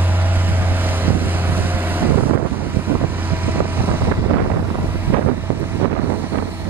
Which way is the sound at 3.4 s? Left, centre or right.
Right.